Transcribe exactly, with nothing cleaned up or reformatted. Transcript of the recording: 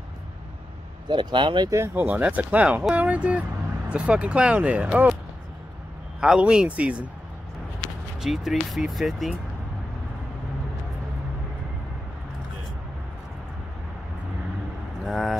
Is that a clown right there? Hold on, that's a clown. Hold on right there. It's a fucking clown there. Oh. Halloween season. G three three fifty. Nah.